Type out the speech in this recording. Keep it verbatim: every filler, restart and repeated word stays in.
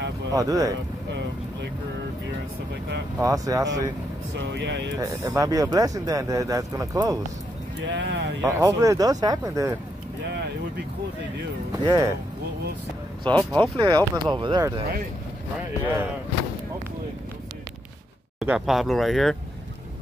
Have, uh, Oh, do they? Uh, um, liquor, beer, and stuff like that. Oh, I see, I see. Um, so yeah, it's It, it might be a blessing then that that's gonna close. Yeah, yeah. so, Uh, hopefully it does happen then. Yeah, it would be cool if they do. Yeah. So we'll, we'll see. So hopefully it opens over there then. Right, right, yeah. Yeah. Hopefully, we'll see. We got Pablo right here.